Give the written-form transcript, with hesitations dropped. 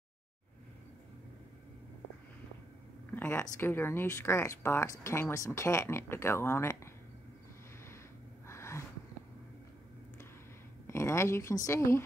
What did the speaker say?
I got Skooter a new scratch box. It came with some catnip to go on it. And as you can see,